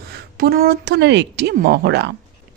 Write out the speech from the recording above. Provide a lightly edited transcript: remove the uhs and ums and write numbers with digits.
পুনরুত্থানের একটি মহড়া।